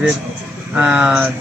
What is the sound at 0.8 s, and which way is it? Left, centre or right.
Speech, centre.